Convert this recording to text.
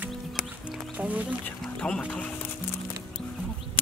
Tau ma, tau ma.